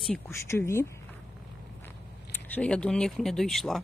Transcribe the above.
Всі кущові, ще я до них не дійшла.